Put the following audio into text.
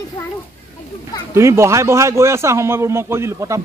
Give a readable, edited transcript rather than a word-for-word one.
তুমি বহাই বহাই গৈ আছা সময়বোৰ, মই কৈ দিলোঁ। পটা।